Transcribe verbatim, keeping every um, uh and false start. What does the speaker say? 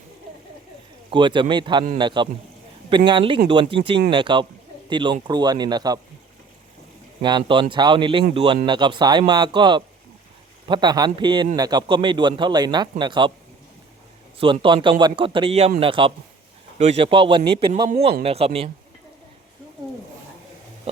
กลัวจะไม่ทันนะครับ เป็นงานเร่งด่วนจริง ๆ นะครับ ที่โรงครัวนี่นะครับ งานตอนเช้านี่เร่งด่วนนะครับ สายมาก็ ภัตตาหารเพลนะครับ ก็ไม่ด่วนเท่าไหร่นักนะครับ ส่วนตอนกลางวันก็เตรียมนะครับ โดยเฉพาะวันนี้เป็นมะม่วงนะครับนี่